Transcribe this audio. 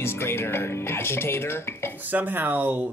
Greater agitator. Somehow.